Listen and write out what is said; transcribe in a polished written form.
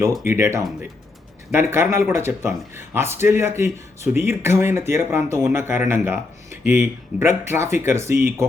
ఈ డేటా ఉంది. దానికి కారణాలు కూడా చెప్తోంది. ఆస్ట్రేలియాకి సుదీర్ఘమైన తీర ప్రాంతం ఉన్న కారణంగా ఈ డ్రగ్ ట్రాఫికర్స్, ఈ